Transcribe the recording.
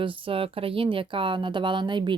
З країн, яка надавала найбільше.